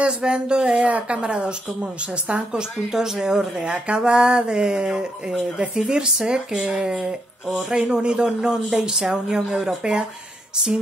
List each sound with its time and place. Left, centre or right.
0.0 s a woman's voice: right
2.9 s a woman's voice: centre